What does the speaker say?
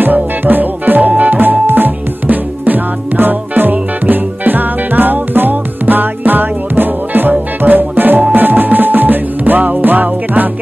どうもどうもどうもみんなのみんなの愛言葉どうもどうもどうも電話をかけ。